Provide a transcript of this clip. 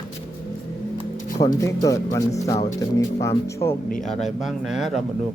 คนที่เกิดวันเสาร์จะมีความโชคดีอะไรบ้างนะ เรามาดู